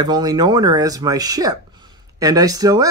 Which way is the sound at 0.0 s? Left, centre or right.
Centre.